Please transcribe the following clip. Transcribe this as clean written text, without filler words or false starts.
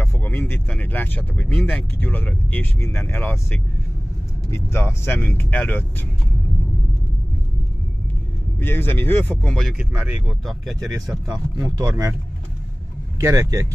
Fogom indítani, hogy lássátok, hogy minden kigyullad és minden elalszik itt a szemünk előtt. Ugye üzemi hőfokon vagyunk, itt már régóta ketyerészett a motor, mert kerekek.